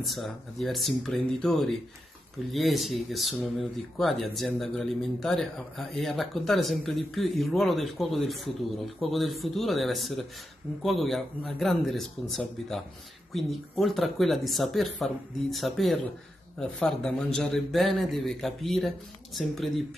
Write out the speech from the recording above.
A diversi imprenditori pugliesi che sono venuti qua di azienda agroalimentare e a raccontare sempre di più il ruolo del cuoco del futuro. Il cuoco del futuro deve essere un cuoco che ha una grande responsabilità, quindi oltre a quella di saper far da mangiare bene, deve capire sempre di più.